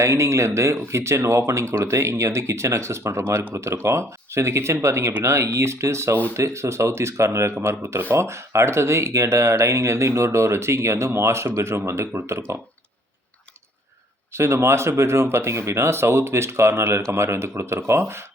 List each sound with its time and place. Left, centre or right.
0.0 s speech: right
14.3 s speech: right